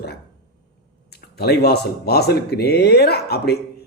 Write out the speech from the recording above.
தலைவாசல் வாசலுக்கு நேராக அப்படி.